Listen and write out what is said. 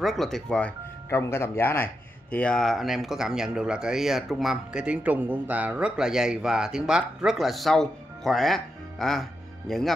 Rất là tuyệt vời trong cái tầm giá này. Thì anh em có cảm nhận được là cái trung âm, cái tiếng trung của chúng ta rất là dày và tiếng bass rất là sâu, khỏe. Những âm.